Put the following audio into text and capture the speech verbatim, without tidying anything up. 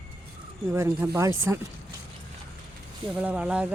இங்கே பாருங்க, பால்சம் எவ்வளோ அழகாக.